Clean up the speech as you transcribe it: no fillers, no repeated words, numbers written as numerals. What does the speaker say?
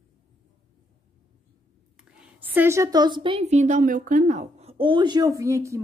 Sejam todos bem-vindos ao meu canal. Hoje eu vim aqui.